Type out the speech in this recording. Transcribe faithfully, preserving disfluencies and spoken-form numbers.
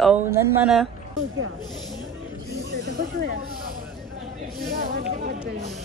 Og en anden mand er.